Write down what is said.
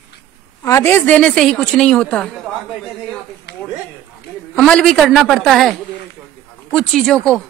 आदेश देने से ही कुछ नहीं होता, अमल भी करना पड़ता है कुछ चीजों को।